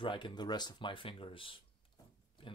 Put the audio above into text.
Dragging the rest of my fingers in.